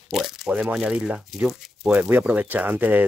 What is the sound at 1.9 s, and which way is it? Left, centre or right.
Speech, right.